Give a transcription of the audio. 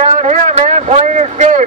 Down here, man, playing his game.